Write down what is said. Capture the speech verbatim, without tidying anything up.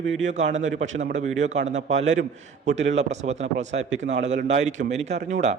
Video കാണുന്ന ഒരു പക്ഷേ നമ്മുടെ വീഡിയോ കാണുന്ന പലരും വീട്ടിലുള്ള പ്രസവത്തിനെ പ്രോത്സാഹിപ്പിക്കുന്ന ആളുകളുണ്ടായിരിക്കും, എനിക്കറിഞ്ഞൂടാ.